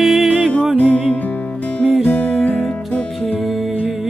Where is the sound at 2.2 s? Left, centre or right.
Left.